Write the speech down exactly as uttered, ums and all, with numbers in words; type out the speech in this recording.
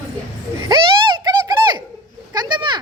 ಏ, ಈ ಕಡೆ, ಈ ಕಡೆ ಕಂದಮ್ಮ.